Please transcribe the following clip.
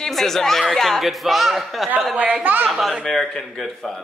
This is American Good Father. American Good Father. I'm an American Good Father.